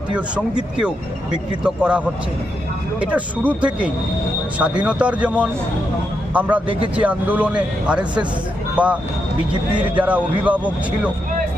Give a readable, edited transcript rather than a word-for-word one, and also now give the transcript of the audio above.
জাতীয় সঙ্গীতকেও বিকৃত করা হচ্ছে। এটা শুরু থেকেই স্বাধীনতার যেমন আমরা দেখেছি আন্দোলনে আরএসএস বা বিজেপির যারা অভিভাবক ছিল,